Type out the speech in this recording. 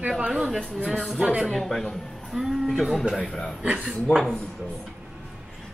やっぱあるんですね。すごいお酒いっぱい飲むの。今日飲んでないから、これすごい飲んでいったの。